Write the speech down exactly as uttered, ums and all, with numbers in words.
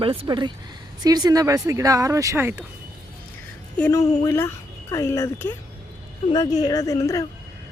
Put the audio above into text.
ಬೆಳೆಸ್ಬೇಡ್ರಿ. ಸೀಡ್ಸಿಂದ ಬೆಳೆಸಿದ ಗಿಡ ಆರು ವರ್ಷ ಆಯಿತು, ಏನೂ ಹೂವಿಲ್ಲ, ಕಾಯಿಲ್ಲ ಅದಕ್ಕೆ. ಹಾಗಾಗಿ ಹೇಳೋದೇನೆಂದರೆ.